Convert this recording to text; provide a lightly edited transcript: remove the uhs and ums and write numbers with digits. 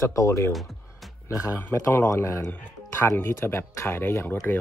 จะโตเร็ว นะคะไม่ต้องรอนานทันที่จะแบบขายได้อย่างรวดเร็ว